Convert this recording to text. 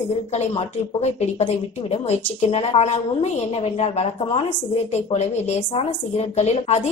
சிகரெட்களை மாற்றி புகைப்பிடிப்பதை விட்டுவிட முயற்சிக்கின்றனர். ஆனால் உண்மை என்னவென்றால் வழக்கமான சிகரெட்டை போலவே லேசான சிகரெட்களிலும் அதே